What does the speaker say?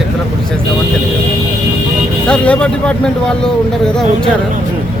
ఎత్తున కృషి చేస్తామని తెలియజేస్తాం. Sir, labour department వాళ్ళు ఉండరు కదా, వచ్చారు?